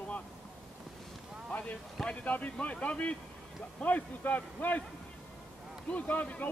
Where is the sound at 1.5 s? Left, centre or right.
Left.